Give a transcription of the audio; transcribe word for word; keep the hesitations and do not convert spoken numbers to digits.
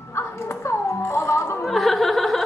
아, 무서워. 아, 나도 무서워.